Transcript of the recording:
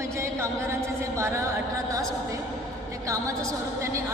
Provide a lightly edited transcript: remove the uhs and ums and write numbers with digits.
म्हणजे कामगारांचे जे 12-18 तास होते, ते कामाचं स्वरूप त्यांनी.